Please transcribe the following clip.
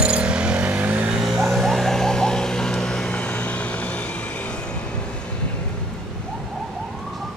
(no speech)